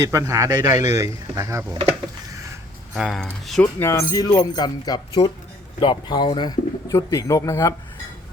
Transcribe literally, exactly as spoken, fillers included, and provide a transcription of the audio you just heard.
ติดปัญหาใด ๆ เลยนะครับผม อ่าชุดงานที่ร่วมกันกับชุดดอกเพลานะ ชุดปีกนกนะครับ